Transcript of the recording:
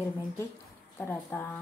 మెంతి, తర్వాత.